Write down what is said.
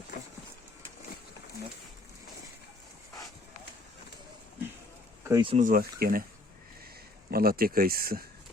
Kayısımız var gene. Malatya kayısısı.